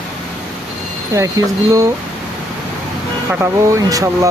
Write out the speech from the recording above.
এই আকিজগুলো ফাটাবো ইনশাল্লাহ।